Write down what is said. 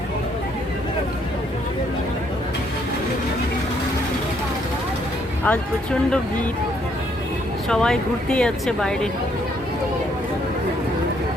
আজ প্রচণ্ড ভিড়, সবাই ঘুরতে যাচ্ছে বাইরে।